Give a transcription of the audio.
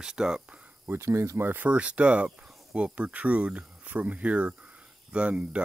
Step, which means my first step will protrude from here, then down.